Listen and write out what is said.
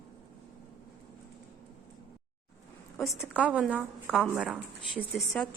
Ось така вона камера 60.